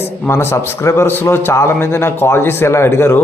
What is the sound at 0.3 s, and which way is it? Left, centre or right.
A man's voice, left.